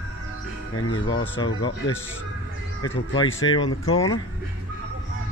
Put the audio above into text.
Then you've also got this little place here on the corner.